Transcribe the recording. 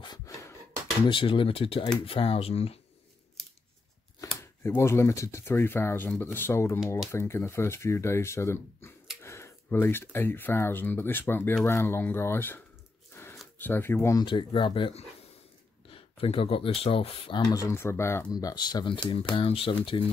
And this is limited to 8,000. It was limited to 3,000, but they sold them all, I think, in the first few days, so they released 8,000. But this won't be around long, guys. So if you want it, grab it. I think I got this off Amazon for about £17, 17.